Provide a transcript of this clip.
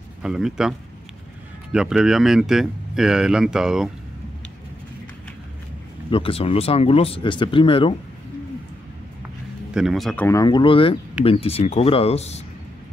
A la mitad. Ya previamente he adelantado lo que son los ángulos. Este primero, tenemos acá un ángulo de 25 grados.